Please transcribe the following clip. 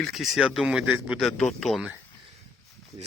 Кількість, я думаю, десь буде до тони.